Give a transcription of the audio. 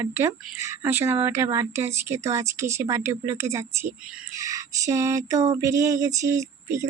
Birthday, আমার সোনা বাবাটার birthday আজকে। তো আজকে সে বার্থডে উপলক্ষে যাচ্ছি। সে তো বেরিয়ে গেছি বিকেল।